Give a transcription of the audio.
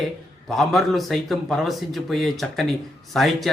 పామర్లు సైతం పరవశించిపోయే చక్కని సాహిత్య.